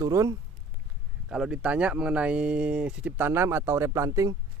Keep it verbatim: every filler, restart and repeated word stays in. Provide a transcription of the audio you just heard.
Turun. Kalau ditanya mengenai sisip tanam atau replanting,